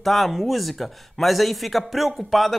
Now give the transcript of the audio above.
A música, mas aí fica preocupada.